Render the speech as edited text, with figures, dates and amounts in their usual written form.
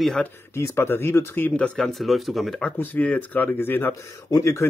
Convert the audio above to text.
Hat, die ist batteriebetrieben. Das Ganze läuft sogar mit Akkus, wie ihr jetzt gerade gesehen habt. Und ihr könnt